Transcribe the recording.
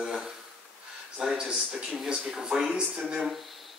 Знаете, с таким несколько воинственным.